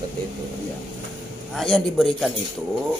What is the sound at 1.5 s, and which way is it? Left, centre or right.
Speech, centre.